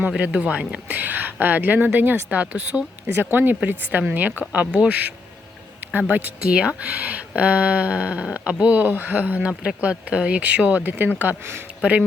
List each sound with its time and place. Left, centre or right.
0.2 s speech: centre
2.4 s speech: right
3.2 s speech: right; by 5.1 s centre
5.8 s speech: right
6.5 s speech: centre; by 11.6 s right
11.8 s speech: right